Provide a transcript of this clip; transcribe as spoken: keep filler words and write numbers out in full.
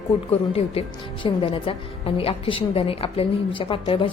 कूट करून ठेवते शेंगदाण्याचा. आणि अख्खे शेंगदाणे आपल्या नेहमीच्या पातळ भाजी.